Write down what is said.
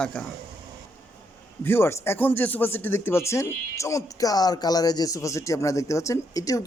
টাকা। ভিউয়ার্স, এখন যে সোফা সেটটি দেখতে পাচ্ছেন, চমৎকার কালারের যে সোফা সেটটি আপনারা দেখতে পাচ্ছেন, এটিও।